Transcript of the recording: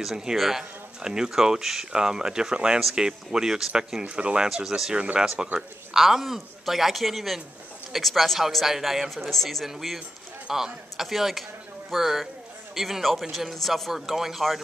Season here, a new coach, a different landscape. What are you expecting for the Lancers this year in the basketball court? I can't even express how excited I am for this season. I feel like we're, even in open gyms and stuff, we're going hard.